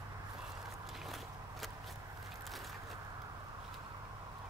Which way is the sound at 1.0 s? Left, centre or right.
Centre.